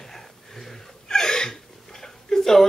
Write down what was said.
So.